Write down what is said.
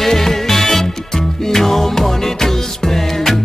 No money to spend.